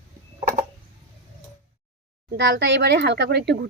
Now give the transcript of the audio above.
ডালটা এবারে হালকা করে একটু।